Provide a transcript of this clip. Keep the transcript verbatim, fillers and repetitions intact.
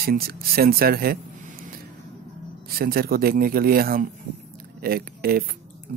Sensor है। Sensor को देखने के लिए हम एक ऐप।